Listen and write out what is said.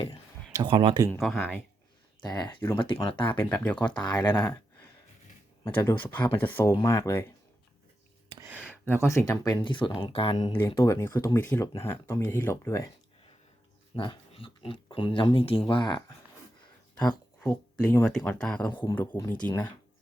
ถ้าความร้อนถึงก็หาย แต่ Uromastyx ornata เป็นแป๊บเดียวก็ตายแล้วนะฮะ มันจะดูสภาพมันจะโทรมมากเลย แล้วก็สิ่งจำเป็นที่สุดของการเลี้ยงตู้แบบนี้คือต้องมีที่หลบนะฮะ ต้องมีที่หลบด้วย นะ ผมย้ำจริงๆว่า ถ้าพวกเลี้ยง Uromastyx ornata ก็ต้องคุมอุณหภูมิจริงๆนะ